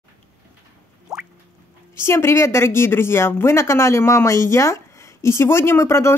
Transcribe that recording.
Всем привет, дорогие друзья! Вы на канале Мама и я. И сегодня мы продолжаем.